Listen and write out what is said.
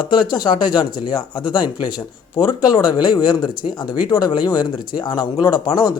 10 லட்சம் ஷார்ட்டேஜ் ஆனிச்சு இல்லையா, அதுதான் இன்ஃப்ளேஷன். பொருட்களோட விலை உயர்ந்துருச்சு, அந்த வீட்டோட விலையும் உயர்ந்துருச்சு. ஆனால் உங்களோட பணம் வந்து